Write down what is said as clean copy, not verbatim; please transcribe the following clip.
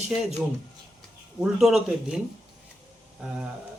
June উল্টো রথের দিন।